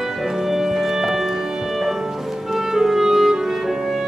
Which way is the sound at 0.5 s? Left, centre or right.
Centre.